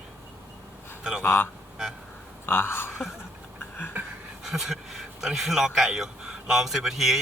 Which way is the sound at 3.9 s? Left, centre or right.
Right.